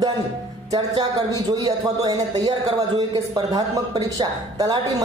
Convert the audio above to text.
ચર્ચા કરવી જોઈએ અથવા તો એને તૈયાર કરવા જોઈએ કે સ્પર્ધાત્મક પરીક્ષા તલાટી.